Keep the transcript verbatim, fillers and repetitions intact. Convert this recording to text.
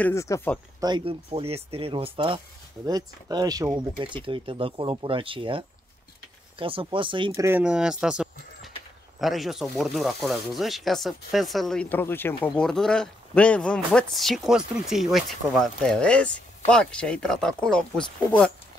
Credeți că fac? Tai din poliestirenul ăsta, vedeți? Tai și eu o bucățică, uite, de acolo până aceea, ca să poată să intre în asta, să... Are jos o bordură acolo, ați văzut? Și ca să putem să-l introducem pe bordură, bă, vă învăț și construcții, uite cum am, vezi? Pac, și a intrat acolo, am pus pumă.